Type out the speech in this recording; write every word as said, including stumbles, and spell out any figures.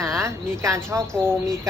มีการฉ้อโกงมี